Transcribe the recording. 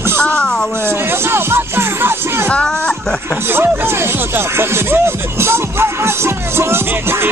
Oh, man. No, my turn, my turn. Ah.